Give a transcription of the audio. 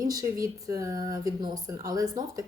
Інший від відносин, але знов таки.